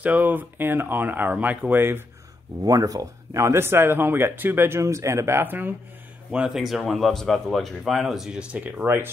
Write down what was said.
Stove and on our microwave. Wonderful. Now on this side of the home, we got two bedrooms and a bathroom. One of the things everyone loves about the luxury vinyl is you just take it right